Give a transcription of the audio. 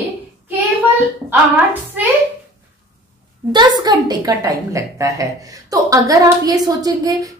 केवल 8 से 10 घंटे का टाइम लगता है। तो अगर आप ये सोचेंगे।